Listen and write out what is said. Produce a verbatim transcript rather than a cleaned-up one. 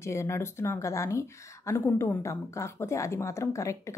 నడుస్తున్నాం కదా అని అనుకుంటూ ఉంటాము. కాకపోతే అది మాత్రం కరెక్ట్.